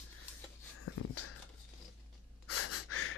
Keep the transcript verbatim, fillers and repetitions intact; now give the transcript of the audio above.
And